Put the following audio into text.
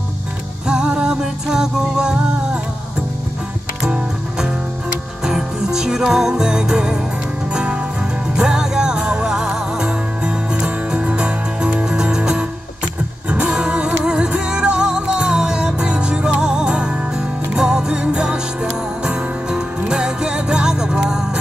바람을 타고 와 달빛으로 내게 다가와 물들어 너의 빛으로 모든 것이 다 내게 다가와.